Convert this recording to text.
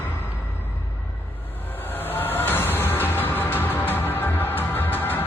(no speech)